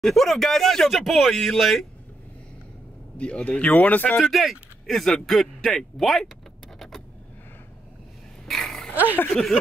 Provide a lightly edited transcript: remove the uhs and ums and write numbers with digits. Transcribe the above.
What up, guys? It's your boy Elay. The other. You want to start? And today is a good day. Why?